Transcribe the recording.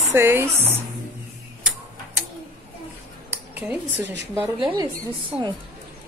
Vocês. Que é isso, gente? Que barulho é esse do som?